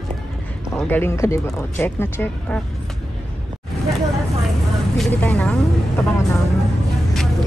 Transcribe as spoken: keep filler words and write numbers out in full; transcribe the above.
Oh, galing ka, diba? Oh, check na check pa. Bibili tayo ng pabango ng